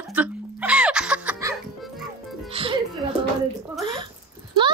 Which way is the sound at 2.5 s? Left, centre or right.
Centre.